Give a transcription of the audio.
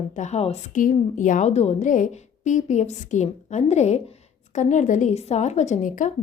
ಅಂತಹ ಸ್ಕೀಮ್ ಯಾವುದು ಅಂದರೆ PPF scheme, ಅಂದರೆ ಕನ್ನಡದಲ್ಲಿ ಸಾರ್ವಜನಿಕ.